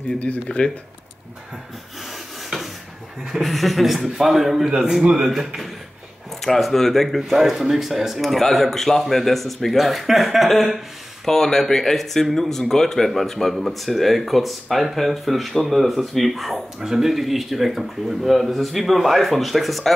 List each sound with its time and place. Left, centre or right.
0.2 s speech: left
3.3 s speech: centre
6.4 s speech: centre
11.2 s speech: centre